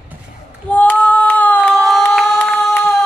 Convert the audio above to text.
哇！